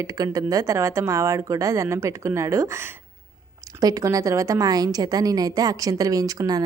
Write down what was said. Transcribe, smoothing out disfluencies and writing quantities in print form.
పెట్టుకుంటుందో. తర్వాత మావాడు కూడా దండం పెట్టుకున్నాడు. పెట్టుకున్న తర్వాత మా ఆయన చేత నేనైతే అక్షింతలు వేయించుకున్నాను.